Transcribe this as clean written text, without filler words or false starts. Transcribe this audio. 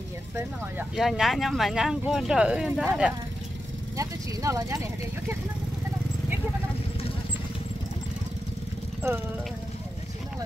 Giờ nhá nhá mà nhá con trời đó ạ. Nhá cái chỉ nào là nhá này thì.